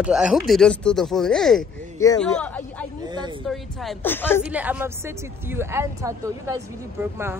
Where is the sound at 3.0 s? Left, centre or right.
Centre.